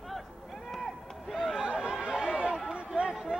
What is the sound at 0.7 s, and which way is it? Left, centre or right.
Run, centre.